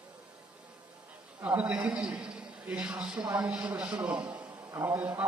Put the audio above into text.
আমরা দেখেছি এই সশস্ত্র বাহিনীর সদস্যগণ আমাদের।